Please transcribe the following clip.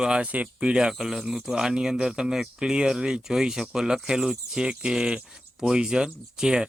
આ છે પીળા કલરનું. તો આની અંદર તમે ક્લિયરલી જોઈ શકો, લખેલું જ છે કે પોઈઝન ઝેર.